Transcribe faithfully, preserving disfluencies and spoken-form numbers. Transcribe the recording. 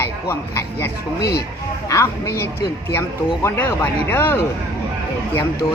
ความไข่ยัดสุมีเอาไม่ยังจืนเตรียมตัวก่อนเด้อบัดนี้เด้อ เออเตรียมตัว